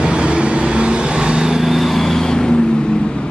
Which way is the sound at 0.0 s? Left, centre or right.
Right.